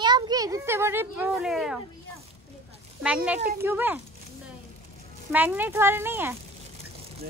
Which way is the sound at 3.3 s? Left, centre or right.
Right.